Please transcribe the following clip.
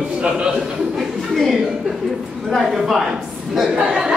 Me, I like your vibes.